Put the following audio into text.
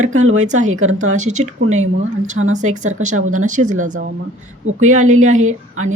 हलवायचं आहे, कारण तळाशी चिटकू नये मग आणि छान असा एकसारखा साबुदाणा शिजला जावा. मग उकळी आलेली आहे आणि.